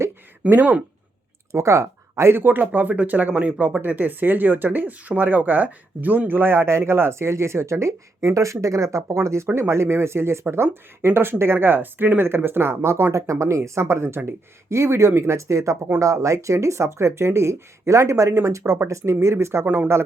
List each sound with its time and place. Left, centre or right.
0.6 s speech: right
1.5 s speech: right
2.4 s speech: right
19.6 s speech: right